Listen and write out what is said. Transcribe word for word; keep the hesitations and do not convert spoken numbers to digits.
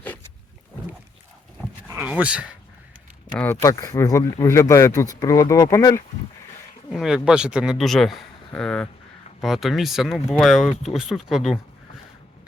Ось е, так вигла- виглядає тут приладова панель. Ну, як бачите, не дуже е, багато місця. Ну, буває, ось- ось тут кладу.